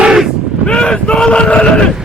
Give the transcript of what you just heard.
Biz dağların erleriyiz.